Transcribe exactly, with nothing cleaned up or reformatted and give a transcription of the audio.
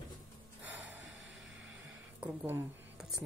Кругом.